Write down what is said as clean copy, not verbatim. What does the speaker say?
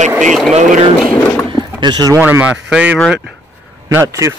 Like these motors. This is one of my favorite. Not too